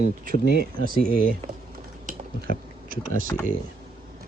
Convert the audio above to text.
ชุดนี้ RCA นะครับ ชุด RCA.